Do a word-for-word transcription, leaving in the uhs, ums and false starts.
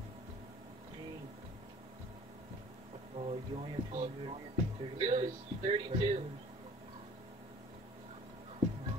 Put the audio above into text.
Hey. Oh, you only have two hundred thirty-five Goose, thirty-two. subscribers.